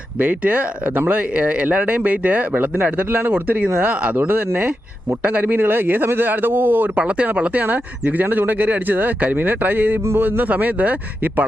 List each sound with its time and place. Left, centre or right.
0.2 s speech: right
5.5 s speech: right
6.9 s speech: right
7.6 s speech: right